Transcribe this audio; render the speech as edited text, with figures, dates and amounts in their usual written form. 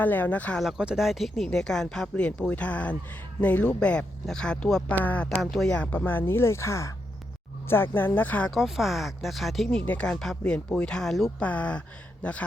แล้วนะคะเราก็จะได้เทคนิคในการพับเหรียญโปรยทานในรูปแบบนะคะ ตัวปลาตามตัวอย่างประมาณนี้เลยค่ะ จากนั้นนะคะก็ฝากนะคะเทคนิคในการพับเหรียญโปรยทานรูปปลานะคะ